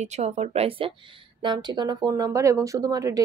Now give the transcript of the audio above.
দিচ্ছি অফার প্রাইসে। নাম, ঠিকানা, ফোন নাম্বার এবং শুধুমাত্র।